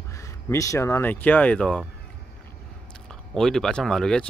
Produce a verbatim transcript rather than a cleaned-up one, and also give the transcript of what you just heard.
미션 안에 기아에도 오일이 바짝 마르겠죠.